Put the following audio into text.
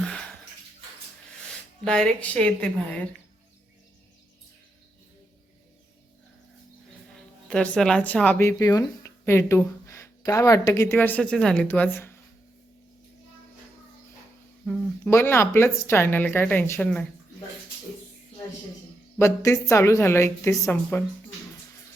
Direct शेत आहे बाहेर. तर चला, चहा बी पिऊन भेटू. काय वाटतं, किती वर्षाची झाली तू आज? बोल ना, आपलंच चॅनल आहे, काय टेन्शन नाही. 32 चालू झालं, 31 संपन.